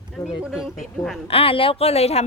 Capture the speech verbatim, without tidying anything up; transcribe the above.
แล้วมีผู้หนึงติดอยู่หัน อ่าแล้วก็เลยทำ